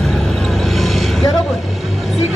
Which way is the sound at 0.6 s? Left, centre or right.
Centre.